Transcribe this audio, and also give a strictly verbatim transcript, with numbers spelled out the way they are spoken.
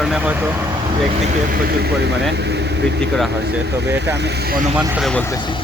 কারণে হয়তো একদিকে প্রচুর পরিমাণে বৃদ্ধি করা হয়েছে, তবে এটা আমি অনুমান করে বলতেছি।